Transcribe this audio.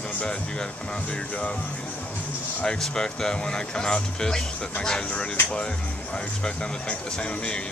Doing bad. You got to come out and do your job. I mean, I expect that when I come out to pitch that my guys are ready to play, and I expect them to think the same of me.